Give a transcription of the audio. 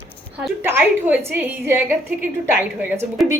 একটু টাইট হয়েছে, এই জায়গা থেকে একটু টাইট হয়ে গেছে।